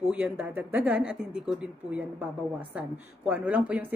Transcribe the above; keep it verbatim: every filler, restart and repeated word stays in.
Po yan dadagdagan at hindi ko din po yan babawasan. Kung ano lang po yung